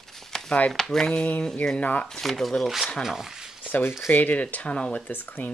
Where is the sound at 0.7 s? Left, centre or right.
Centre.